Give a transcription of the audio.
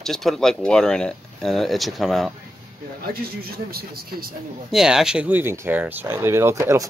Just put like water in it, and it should come out. Yeah, you just never see this case anywhere. Yeah, actually, who even cares, right? Leave it. It'll